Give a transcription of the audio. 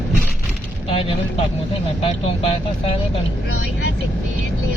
ไปเดี๋ยวมันปักหมุดให้ใหม่ไปตรงไปเข้าซ้ายไว้ก่อน 150 เมตรเลี้ย